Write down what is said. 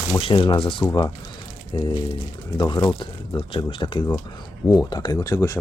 Mosiężna zasuwa do wrot, do czegoś takiego. Ło, takiego czegoś.